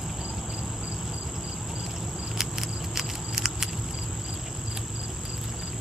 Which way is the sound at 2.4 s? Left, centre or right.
Centre.